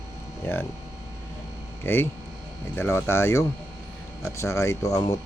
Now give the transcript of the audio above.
Yan. Okay. May dalawa tayo. At saka ito ang